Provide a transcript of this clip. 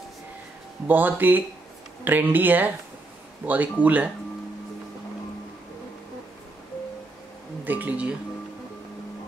बहुत ही ट्रेंडी है, बहुत ही कूल है, देख लीजिए।